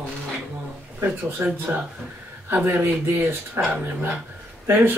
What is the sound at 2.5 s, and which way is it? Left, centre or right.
Speech, right.